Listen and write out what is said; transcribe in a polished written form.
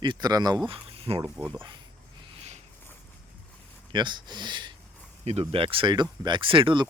ಈ ಥರ ನಾವು ನೋಡ್ಬೋದು. ಎಸ್, ಇದು back side. Back ಸೈಡಲ್ಲೂ.